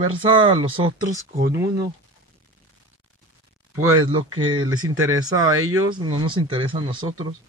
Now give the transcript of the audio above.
Versa a los otros con uno. Pues lo que les interesa a ellos no nos interesa a nosotros.